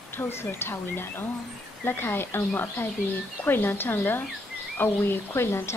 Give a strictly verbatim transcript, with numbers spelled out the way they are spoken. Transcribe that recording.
ထုတ်ဆထဝေလာလောလက်ခိုင်အမအဖိုက်ဒီခွိလန်ထန်လအဝေခွိလန်ထ။